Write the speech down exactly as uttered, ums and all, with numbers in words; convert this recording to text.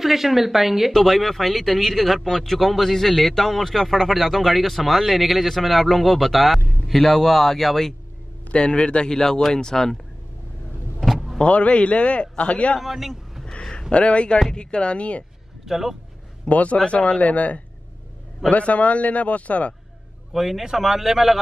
मिल पाएंगे। तो भाई मैं फाइनली तनवीर के घर पहुंच चुका हूं, बस इसे लेता हूं और उसके बाद फटाफट जाता हूं गाड़ी का सामान लेने के लिए, जैसे मैंने आप लोगों को बताया। हिला हुआ आ गया भाई तनवीर द हिला हुआ इंसान। और वे हिले हुए आ गया। मॉर्निंग। अरे भाई गाड़ी ठीक करानी है, चलो बहुत सारा सामान लेना है। अबे सामान लेना है बहुत सारा। कोई नहीं सामान ले, मैं लगा।